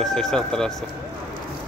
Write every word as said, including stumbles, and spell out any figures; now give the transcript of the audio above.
Sal tarafı.